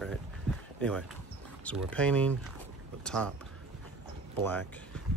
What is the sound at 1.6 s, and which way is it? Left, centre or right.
Speech, centre.